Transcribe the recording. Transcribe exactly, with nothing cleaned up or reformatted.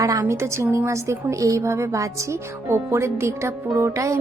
আর আমি তো চিংড়ি মাছ দেখুন এইভাবে বাছি, ওপরের দিকটা পুরোটাই।